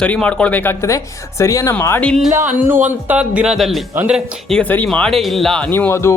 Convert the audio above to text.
ಸರಿ ಮಾಡ್ಕೊಳ್ಬೇಕಾಗ್ತದೆ. ಸರಿಯನ್ನು ಮಾಡಿಲ್ಲ ಅನ್ನುವಂಥ ದಿನದಲ್ಲಿ, ಅಂದರೆ ಈಗ ಸರಿ ಮಾಡೇ ಇಲ್ಲ ನೀವು, ಅದು.